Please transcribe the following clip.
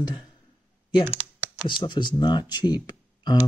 Yeah, this stuff is not cheap.